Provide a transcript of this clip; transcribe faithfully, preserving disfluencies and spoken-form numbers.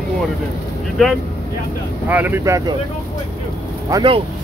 Water then. You done? Yeah, I'm done. All right, let me back up. They go quick, too. I know.